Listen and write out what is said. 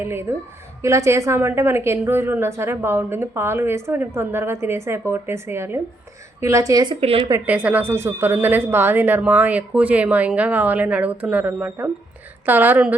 లేదు. ఇలా చేసామంటే మనకి ఎన్ని రోజులు ఉన్నా సరే బాగుంటుంది. పాలు వేస్తే కొంచెం తొందరగా తినేసి అయిపోగొట్టేసేయాలి. ఇలా చేసి పిల్లలు పెట్టేశాను. అసలు సూపర్ ఉందనేసి బాగా తిన్నారు. మా ఎక్కువ చేయమా, ఇంకా కావాలని అడుగుతున్నారు అనమాట. తలా 2.